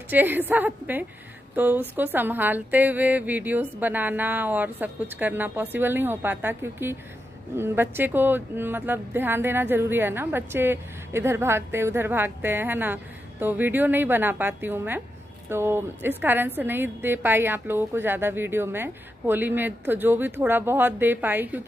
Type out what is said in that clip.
बच्चे हैं साथ में, तो उसको संभालते हुए वीडियोस बनाना और सब कुछ करना पॉसिबल नहीं हो पाता, क्योंकि बच्चे को मतलब ध्यान देना ज़रूरी है ना। बच्चे इधर भागते उधर भागते हैं, है ना, तो वीडियो नहीं बना पाती हूँ मैं, तो इस कारण से नहीं दे पाई आप लोगों को ज़्यादा वीडियो में। होली में तो जो भी थोड़ा बहुत दे पाई, क्योंकि।